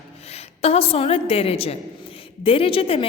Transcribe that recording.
Daha sonra derece. Derece demek.